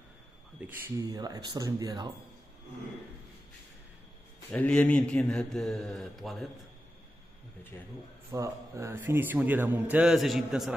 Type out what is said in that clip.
داكشي رائع بالسرجم ديالها. على اليمين كاين هاد الطواليت كتشاهدوا، ف finition ديالها ممتازة جدا صراحة.